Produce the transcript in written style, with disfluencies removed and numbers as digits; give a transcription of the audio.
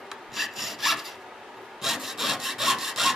(no speech)